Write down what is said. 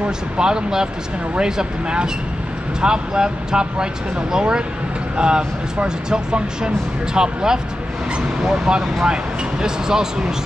Towards the bottom left is going to raise up the mast. Top left, top right's going to lower it. As far as the tilt function, top left or bottom right. This is also your